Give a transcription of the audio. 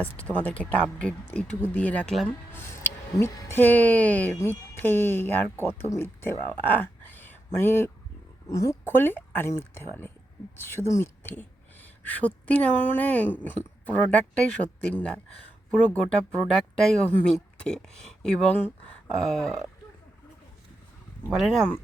তোমাদেরকে একটা আপডেট এইটুকু দিয়ে রাখলাম। মিথ্যে মিথ্যে, আর কত মিথ্যে বাবা, মানে মুখ খোলে আর মিথ্যে বলে, শুধু মিথ্যে। সত্যি না, আমার মনে হয় প্রোডাক্টটাই সত্যি না, পুরো গোটা প্রোডাক্টটাই ও মিথ্যে। এবং বলে না।